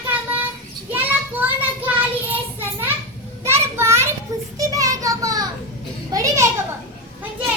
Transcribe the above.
याला कोण घाली एसन दरबार पुस्ती बेगम, बडी बेगम म्हणजे.